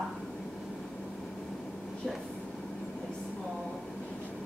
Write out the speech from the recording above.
Just a small.